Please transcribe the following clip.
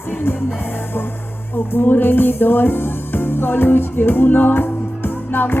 Синє небо, обурені досі, колючки у носі, на.